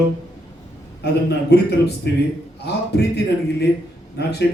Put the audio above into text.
ಅದನ್ನು ಗುರಿ ತಲುಪಿಸ್ತೀವಿ. ಆ ಪ್ರೀತಿ ನನಗಿಲ್ಲಿ ನಾಗಶೇಖರ್.